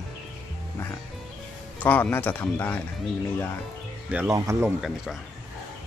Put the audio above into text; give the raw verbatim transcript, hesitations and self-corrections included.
นะฮะ ก็น่าจะทำได้นะไม่ไม่ยาก เดี๋ยวลองพัดลมกันดีกว่า